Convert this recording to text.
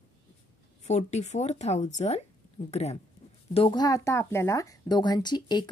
44,000 gram. दोघं आता आपल्याला दोघांची एक.